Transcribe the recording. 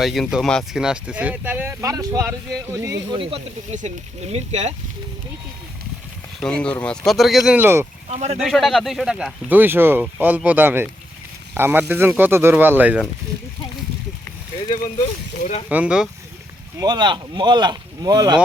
ভাই কিন্তু মাছ কিনে আসতেছে। তাহলে 1200। আর ওই যে ওডি কতটুকু নিছেন মিরকে? সুন্দর মাছ। কত কেজি নিল? 200 টাকা, 200 টাকা। 200, অল্প দামে। আমার দুজন কত দূর পাল্লাই জানে। এই যে বন্ধু, বন্ধু। মলা মলা মলা।